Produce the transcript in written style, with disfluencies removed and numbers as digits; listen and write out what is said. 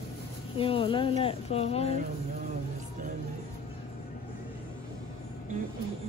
You don't want none of that from home? I don't know, my stomach.